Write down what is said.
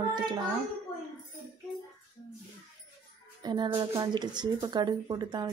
விட்டுக்கலாம். எண்ணெய் நல்லா காஞ்சிடுச்சு. இப்போ கடுகு போட்டு.